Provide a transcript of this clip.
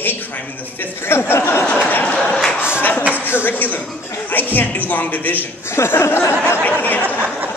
Hate crime in the fifth grade. That was curriculum. I can't do long division. I can't.